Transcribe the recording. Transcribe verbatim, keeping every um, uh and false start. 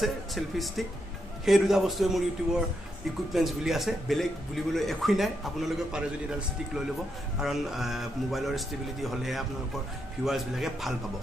Selfie stick, সেই দুটা বস্তুৱে মোৰ ইউটিউবৰ ইকুইপমেণ্টছ বুলি আছে, বেলেগ বুলিবলৈ একোৱেই নাই। আপোনালোকে পাৰে যদি এডাল ষ্টিক লৈ ল'ব, কাৰণ মোবাইলৰ ষ্টেবিলিটি হ'লেহে আপোনালোকৰ ভিউৱাৰ্ছবিলাকে ভাল পাব।